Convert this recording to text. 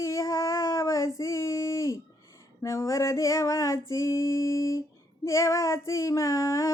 हावसी, नवर देवाची देवाची.